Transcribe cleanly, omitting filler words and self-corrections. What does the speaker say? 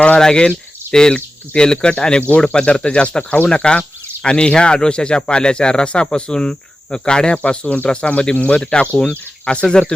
लागेल. तेलकट आणि गोड पदार्थ जास्त खाऊ नका. आणि ह्या अडुळशाच्या पाल्याच्या रसापासून, काढ्यापासून, रसामध्ये मध टाकून असं जर तुम्ही